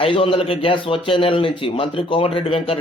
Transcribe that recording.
500కి gas వచ్చే నెల నుంచి మంత్రి కోమటిరెడ్డి వెంకట్.